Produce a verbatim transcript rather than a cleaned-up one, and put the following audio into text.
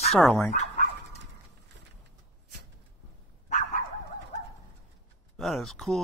Starlink. That is cool.